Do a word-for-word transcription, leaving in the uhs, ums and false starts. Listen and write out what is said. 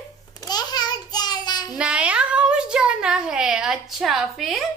नया हाउस जाना है। नया हाउस जाना है। अच्छा, फिर?